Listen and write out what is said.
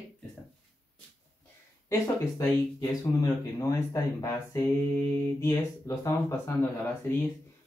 Está. Esto que está ahí, que es un número que no está en base 10, lo estamos pasando a la base 10.